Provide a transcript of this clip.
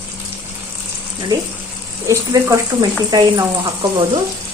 ನೋಡಿ, ಎಷ್ಟು ಬೇಕೋ ಅಷ್ಟು ಮೆಣಸಿನ್ಕಾಯಿ ನಾವು ಹಾಕ್ಕೋಬೋದು.